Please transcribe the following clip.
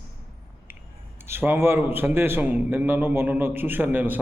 స్వామివారు సందేశం నిన్ననో మొన్ననో చూశాను నేను.